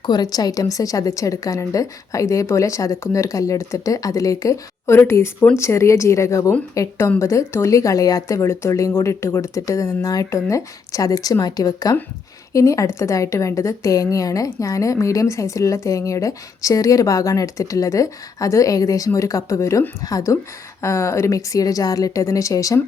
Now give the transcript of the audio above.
കുറച്ച് ഐറ്റംസ് ചതച്ചെടുക്കാനുണ്ട്. ഇതേപോലെ ചതക്കുന്ന ഒരു കല്ലെടുത്തിട്ട് അതിലേക്ക് ഒരു ടീസ്പൂൺ ചെറിയ ജീരകവും 8-9 തൊലി കളയാത്ത വെളുത്തുള്ളിയും കൂടി ഇട്ട് കൊടുത്തിട്ട് നന്നായിട്ടൊന്ന് ചതച്ച് മാറ്റി വെക്കാം. ഇനി അടുത്തതായിട്ട് വേണ്ടത് തേങ്ങയാണ്. ഞാൻ മീഡിയം സൈസിലുള്ള തേങ്ങയുടെ ചെറിയൊരു ഭാഗമാണ് എടുത്തിട്ടുള്ളത്. അത് ഏകദേശം ഒരു കപ്പ് വരും. അതും ഒരു മിക്സിയുടെ ജാറിലിട്ടതിന് ശേഷം.